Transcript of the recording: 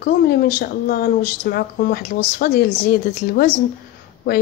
اليوم ان شاء الله غنوجد معكم واحد الوصفة ديال زيادة الوزن.